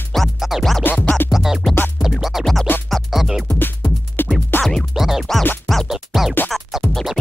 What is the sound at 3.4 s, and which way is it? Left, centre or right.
Music, left.